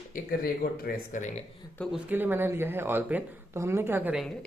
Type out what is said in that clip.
एक रे को ट्रेस करेंगे। तो उसके लिए मैंने लिया है ऑल पेन। तो हमने क्या करेंगे,